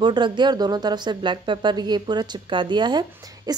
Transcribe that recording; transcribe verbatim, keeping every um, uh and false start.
रख दिया और दोनों तरफ से ब्लैक पेपर ये पूरा चिपका दिया है। इस।